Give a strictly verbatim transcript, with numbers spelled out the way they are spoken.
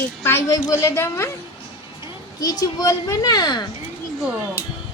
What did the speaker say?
Bye bye বলে দাও মা, কিছু বলবে না কি গো?